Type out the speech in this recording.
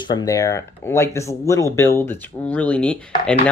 From there, like this little build, it's really neat. And now